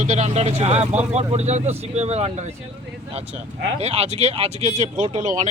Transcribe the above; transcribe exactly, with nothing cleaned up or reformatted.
ওদের আন্ডারে ছিল। হ্যাঁ, বামফ্রন্ট পরিচালিত সিপিএম এর আন্ডারে ছিল। আচ্ছা, এই আজকে আজকে যে ভোট হলো, অনেক।